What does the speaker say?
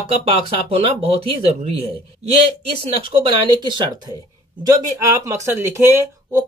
आपका पाक साफ होना बहुत ही जरूरी है। ये इस नक्श को बनाने की शर्त है। जो भी आप मकसद लिखें वो।